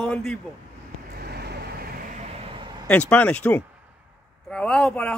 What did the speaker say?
Home Depot. In Spanish too. Trabajo para